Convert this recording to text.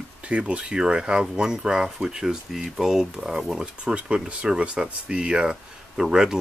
Tables here, I have one graph which is the bulb when it was first put into service. That's the red